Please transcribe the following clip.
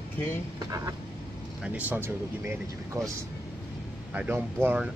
Okay, I need something to give me energy because I don't burn.